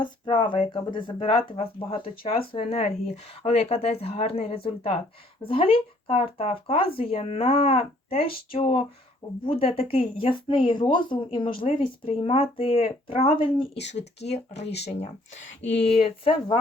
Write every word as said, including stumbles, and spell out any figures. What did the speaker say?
Справа, яка буде забирати вас багато часу, енергії, але яка дасть гарний результат. Взагалі, карта вказує на те, що буде такий ясний розум і можливість приймати правильні і швидкі рішення. І це вам.